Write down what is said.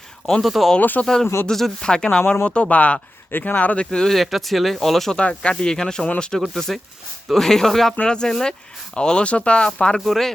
অন্তত অলসতার মধ্যে যদি থাকেন আমার মতো, বা এখানে আরও দেখতে ওই একটা ছেলে অলসতা কাটিয়ে এখানে সময় নষ্ট করতেছে, তো এইভাবে আপনারা চাইলে অলসতা পার করে।